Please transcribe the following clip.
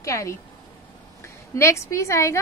Carry. Next piece आएगा।